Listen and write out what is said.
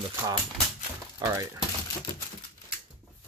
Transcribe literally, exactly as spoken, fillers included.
The top. All right.